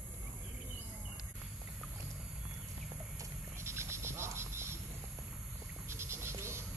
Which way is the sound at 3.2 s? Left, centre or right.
Right.